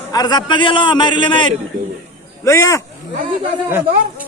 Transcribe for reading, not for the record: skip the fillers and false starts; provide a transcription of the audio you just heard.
আর জাপ্পা দিয়ে লো, মারিলে মার লইয়া।